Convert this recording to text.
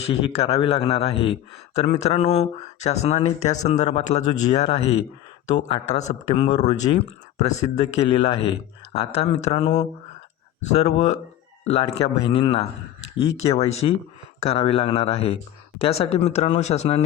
ही करावी लागणार आहे. तर मित्रांनो, शासनाने त्या संदर्भातला जो GR आहे तो 18 सप्टेंबर रोजी प्रसिद्ध केलेला आहे. आता मित्रांनो, सर्व लाडक्या बहिणींना eKYC करावी लागणार आहे. त्यासाठी मित्रांनो, शासनाने.